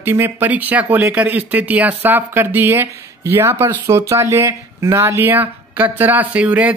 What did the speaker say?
में परीक्षा को लेकर स्थितियां साफ कर दी है। यहाँ पर शौचालय, नालियां, कचरा, सीवरेज।